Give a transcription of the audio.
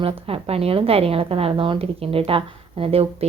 നമ്മളെ പണികളും കാര്യങ്ങളൊക്കെ നടന്നുകൊണ്ടിരിക്കുന്നുണ്ട് കേട്ടോ. അങ്ങനെ ഉപ്പേരി.